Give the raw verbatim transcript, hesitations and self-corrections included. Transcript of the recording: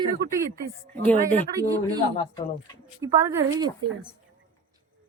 कुठे घेतेस? घेऊ दे. ती पार घरी घेतेस.